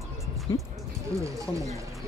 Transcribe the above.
응? 300만.